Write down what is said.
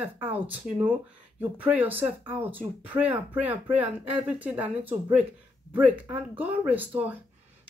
Out, you know, you pray yourself out, you pray and pray and pray, and everything that needs to break, break, and God restore.